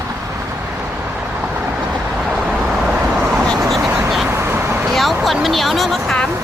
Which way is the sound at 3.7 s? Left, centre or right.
Centre.